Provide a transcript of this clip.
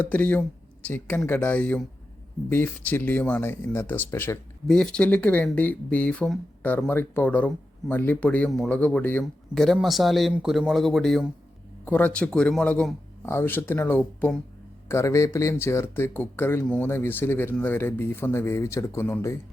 പത്തിരിയും chicken കടായിയും beef ചില്ലിയുമാണ് ഇന്നത്തെ special. Beef ചില്ലിക്ക് വേണ്ടി ബീഫും ടർമറിക് പൗഡറും മല്ലിപ്പൊടിയും മുളക് പൊടിയും ഗരം മസാലയും കുരുമുളക് പൊടിയും കുറച്ച് കുരുമുളകും ആവശ്യത്തിനുള്ള ഉപ്പും കറിവേപ്പിലയും ചേർത്ത് കുക്കറിൽ 3 വിസിൽ വരുന്നതുവരെ ബീഫൊന്ന് വേവിച്ചെടുക്കുന്നുണ്ട്.